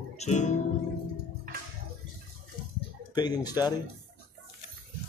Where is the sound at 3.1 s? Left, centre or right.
Centre.